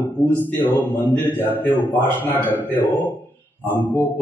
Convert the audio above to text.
पूजते हो, मंदिर जाते हो, उपासना करते हो, हमको।